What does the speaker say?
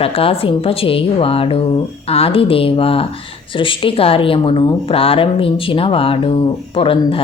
ప్రకాశింపచేయువాడు, ఆదిదేవ, సృష్టి కార్యమును ప్రారంభించినవాడు, పురంధర.